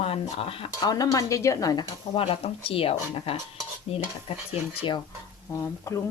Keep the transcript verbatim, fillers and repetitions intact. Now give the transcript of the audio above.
มันเอาเอาน้ำมันเยอะๆหน่อยนะคะ เพราะว่าเราต้องเจียวนะคะ นี่แหละค่ะกระเทียมเจียวหอมคลุ้ง